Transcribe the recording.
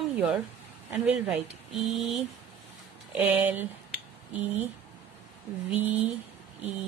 Here and we'll write E L E V E.